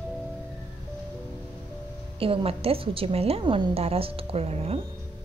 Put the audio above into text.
ಇವಾಗ ಮತ್ತೆ ಸೂಜಿ ಮೇಲೆ ಒಂದು ದಾರ ಸುತ್ಕೊಳ್ಳೋಣ.